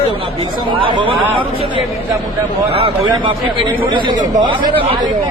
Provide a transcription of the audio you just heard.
બિરસા મુંડા ભવન અમારું છે ને. બિરસા મુંડા ભવન. હા, કોઈની બાપની પેઢી થોડી છે. બહાર.